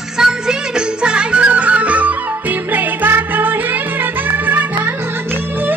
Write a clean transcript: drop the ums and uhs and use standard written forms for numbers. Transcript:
सम्झिन्छ यो मन तिम्रै बाटो हेर्दा।